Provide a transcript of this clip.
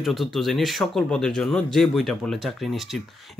চতুর্থ শ্রেণীর সকল পদের জন্য যে বইটা পড়লে চাকরি নিশ্চিত।